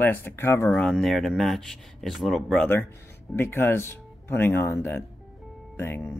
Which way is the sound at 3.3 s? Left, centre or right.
Left.